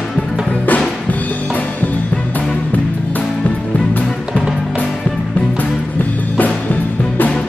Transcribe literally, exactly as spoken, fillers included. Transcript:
(no speech)